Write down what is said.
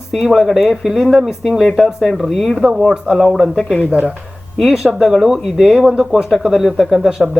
C ಒಳಗಡೆ "Fill in the missing letters and read the words aloud" ಅಂತ ಕೇಳಿದ್ದಾರೆ. ಈ ಶಬ್ದಗಳು ಇದೇ ಒಂದು ಕೋಷ್ಟಕದಲ್ಲಿರ್ತಕ್ಕಂಥ ಶಬ್ದ.